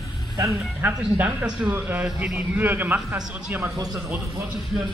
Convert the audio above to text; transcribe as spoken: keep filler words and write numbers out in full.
Dann herzlichen Dank, dass du äh, dir die Mühe gemacht hast, uns hier mal kurz das Auto vorzuführen.